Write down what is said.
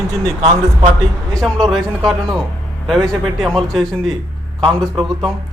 Congress party. దేశంలో ration కార్డులను ప్రవేశపెట్టి అమలు చేసింది కాంగ్రెస్ ప్రభుత్వం.